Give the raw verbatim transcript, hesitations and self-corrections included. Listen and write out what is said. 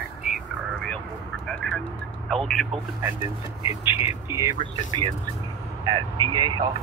Vaccines are available for veterans, eligible dependents, and C H A M P V A recipients at V A Health.